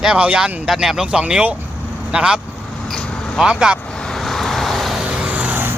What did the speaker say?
แก้เผายันดัดแหนบลง 2 นิ้ว นะครับ พร้อมกับ